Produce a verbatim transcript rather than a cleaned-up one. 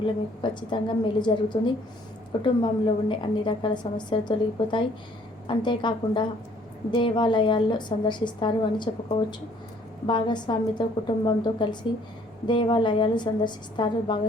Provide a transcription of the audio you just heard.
మీకు ఖచ్చితంగా మేలు జరుగుతుంది. కుటుంబంలో ఉండే అన్ని రకాల సమస్యలు తొలగిపోతాయి. అంతేకాకుండా దేవాలయాల్లో సందర్శిస్తారు అని చెప్పుకోవచ్చు. భాగస్వామితో, కుటుంబంతో కలిసి దేవాలయాలు సందర్శిస్తారు. భాగ.